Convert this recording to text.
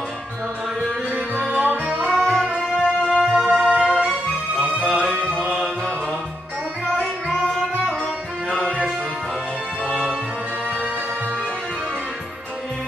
山百合の花、赤い花は赤い花は八重洲の花。